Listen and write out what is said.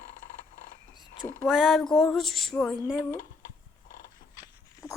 Çok bayağı bir korkunçmuş bu oyun. Ne bu? Bu